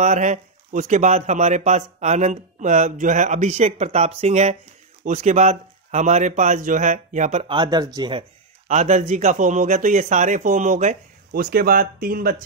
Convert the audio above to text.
हैं, उसके बाद हमारे पास आनंद जो है अभिषेक प्रताप सिंह है, उसके बाद हमारे पास जो है यहाँ पर आदर्श जी हैं, आदर्श जी का फॉर्म हो गया। तो ये सारे फॉर्म हो गए। उसके बाद 3 बच्चे।